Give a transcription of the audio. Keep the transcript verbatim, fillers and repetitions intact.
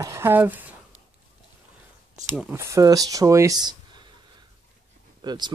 I have. It's not my first choice, but it's